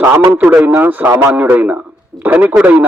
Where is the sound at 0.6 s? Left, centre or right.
Right.